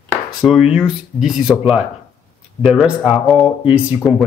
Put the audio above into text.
So we use DC supply. The rest are all AC components.